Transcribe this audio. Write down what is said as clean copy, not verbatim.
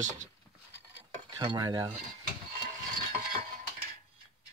Just come right out.